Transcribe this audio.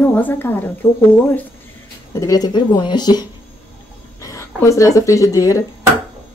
Nossa, cara, que horror. Eu deveria ter vergonha de mostrar essa frigideira.